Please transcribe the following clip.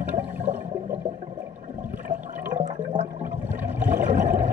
(no speech)